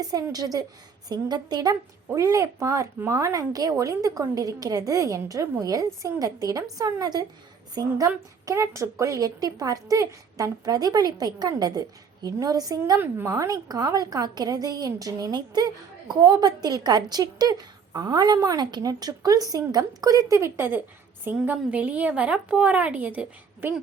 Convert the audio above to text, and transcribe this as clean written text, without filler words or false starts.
சென்றது. சிங்கத்திடம், உள்ளே பார், மான் அங்கே ஒளிந்து கொண்டிருக்கிறது என்று முயல் சிங்கத்திடம் சொன்னது. சிங்கம் கிணற்றுக்குள் எட்டி பார்த்து தன் பிரதிபலிப்பை கண்டது. இன்னொரு சிங்கம் மானை காவல் காக்கிறது என்று நினைத்து கோபத்தில் கர்ஜிட்டு ஆழமான கிணற்றுக்குள் சிங்கம் குதித்துவிட்டது. சிங்கம் வெளியே வர போராடியது. பின்.